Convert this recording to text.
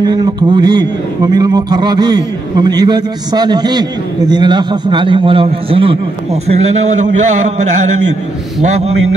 من المقبولين ومن المقربين ومن عبادك الصالحين الذين لا خوف عليهم ولا هم يحزنون، واغفر لنا ولهم يا رب العالمين. اللهم إنا.